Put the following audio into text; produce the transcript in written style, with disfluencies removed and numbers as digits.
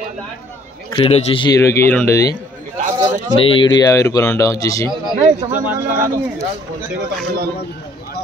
Crate వచ్చేసి 20 కేజీలు ఉంటుంది. అంటే 750 రూపాయలు ఉంటాం వచ్చేసి.